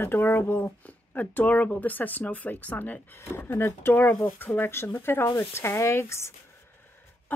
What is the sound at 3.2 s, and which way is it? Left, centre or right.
A woman's voice, left.